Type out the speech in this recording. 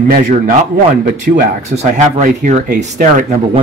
Measure not one but two axes. I have right here a Starrett number